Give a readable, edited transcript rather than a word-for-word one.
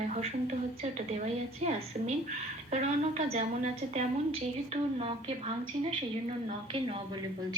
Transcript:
হসন্ত হচ্ছে, ওটা দেওয়াই আছে। আসমিন রণটা যেমন আছে তেমন, যেহেতু নকে ভাঙছি না সেই জন্য নকে ন বলে বলছি।